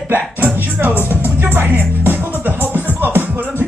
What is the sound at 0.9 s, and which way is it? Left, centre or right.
Speech, left.